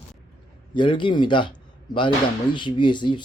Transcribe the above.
열기입니다. 마리당 뭐 22에서